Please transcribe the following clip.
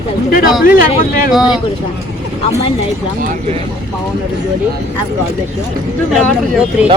ఉంటే డబ్బులు, లేకపోతే లేదు. అమ్మాయిని లైఫ్ లాంగ్ మంచి మా ఓనర్ జోలి. God bless you.